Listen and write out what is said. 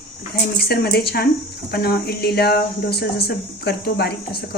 आता हे मिक्सरमध्ये छान आपण इडलीला डोसा जसं करतो बारीक तसं.